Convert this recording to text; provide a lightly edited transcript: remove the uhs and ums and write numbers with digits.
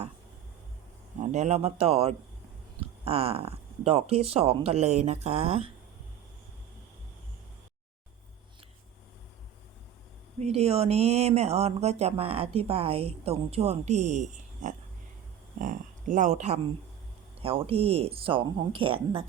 เดี๋ยวเรามาต่อ ดอกที่สองกันเลยนะคะ วิดีโอนี้แม่ออนก็จะมาอธิบายตรงช่วงที่ เราทำ แถวที่สองของแขนนะ